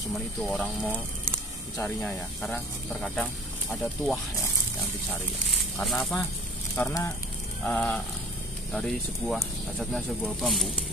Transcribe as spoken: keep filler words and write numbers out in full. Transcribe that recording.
Cuman itu orang mau mencarinya ya, karena terkadang ada tuah ya yang dicari ya. Karena apa? Karena uh, dari sebuah hajatnya sebuah bambu.